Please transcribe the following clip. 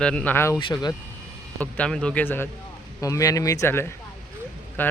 तर नाही होऊ शकत, फक्त आम्ही दोघेच आहोत, मम्मी आणि मीच आलो आहे. कारण.